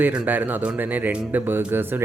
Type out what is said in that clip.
പേരുണ്ടായിരുന്നു. അതുകൊണ്ട് തന്നെ 2 ബർഗേഴ്സും.